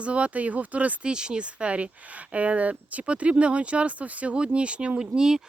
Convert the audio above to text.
Розвивати його в туристичній сфері. Чи потрібне гончарство в сьогоднішньому дні?